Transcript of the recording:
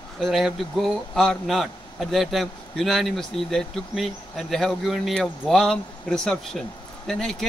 Whether I have to go or not. At that time, unanimously they took me and they have given me a warm reception. Then I came.